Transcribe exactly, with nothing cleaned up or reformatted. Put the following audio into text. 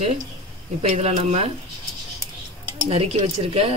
இப்போ இதில் நம்ம நறுக்கி வச்சுருக்க.